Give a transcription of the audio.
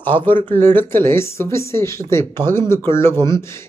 அவர்களிடத்திலே சுவிசேஷத்தை பகிர்ந்து கொள்ளவும்.